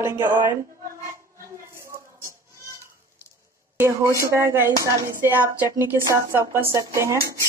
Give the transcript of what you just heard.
डालेंगे ऑयल। ये हो चुका है गाइस। अब इसे आप चटनी के साथ सर्व कर सकते हैं।